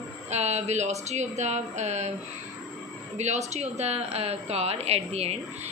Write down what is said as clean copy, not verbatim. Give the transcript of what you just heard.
Velocity of the car at the end.